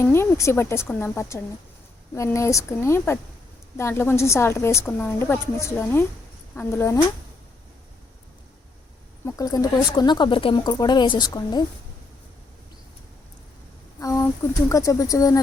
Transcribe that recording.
దీన్ని మిక్సీ పట్టేసుకుందాం పచ్చడిని. ఇవన్నీ వేసుకుని దాంట్లో కొంచెం సాల్ట్ వేసుకుందామండి పచ్చిమిర్చిలోని. అందులోనే ముక్కల కింద కోసుకున్న కొబ్బరికాయ ముక్కలు కూడా వేసేసుకోండి. కొంచెం కచ్చపిచ్చగా.